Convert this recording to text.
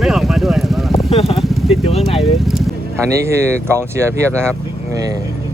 ไม่ออกมาด้วยเหรอ ติดอยู่ข้างในเลย อันนี้คือกองเชียร์เพียบนะครับ นี่